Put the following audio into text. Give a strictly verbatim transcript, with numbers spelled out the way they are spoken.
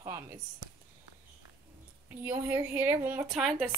Thomas. You don't hear, hear that one more time? That's